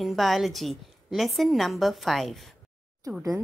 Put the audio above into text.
In Biology, lesson number 5. Students,